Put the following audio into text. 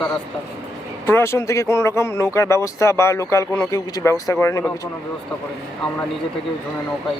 রাস্তা। প্রশাসন থেকে কোনো রকম নৌকার ব্যবস্থা বা লোকাল কোনো কেউ কিছু ব্যবস্থা করেনি বা কিছু? কোনো ব্যবস্থা করেনি, আমরা নিজে থেকে ঝুমে নৌকায়।